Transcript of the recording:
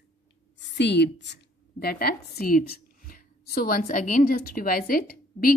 Seeds. That are seeds. So once again, just revise it. Big.